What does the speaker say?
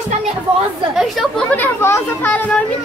Está nervosa? Eu estou um pouco nervosa para não imitar.